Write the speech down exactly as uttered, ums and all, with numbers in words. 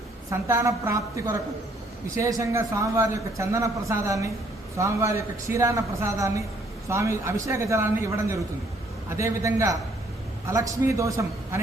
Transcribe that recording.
సంతాన ప్రాప్తి కొరకు విశేషంగా స్వామివారి యొక్క చందన ప్రసాదాన్ని, స్వామివారి యొక్క క్షీరాన్న ప్రసాదాన్ని, స్వామి అభిషేక జలాన్ని ఇవ్వడం జరుగుతుంది. అదేవిధంగా అలక్ష్మీ దోషం అనే.